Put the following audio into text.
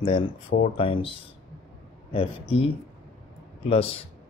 Then 4 times Fe plus